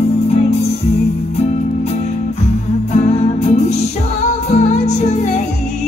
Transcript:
爱钱，阿爸不说话，出来。